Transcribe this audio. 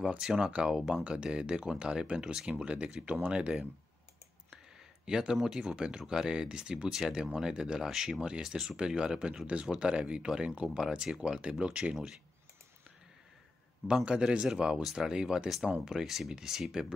Va acționa ca o bancă de decontare pentru schimburile de criptomonede. Iată motivul pentru care distribuția de monede de la Shimmer este superioară pentru dezvoltarea viitoare în comparație cu alte blockchain-uri. Banca de Rezervă a Australiei va testa un proiect CBDC pe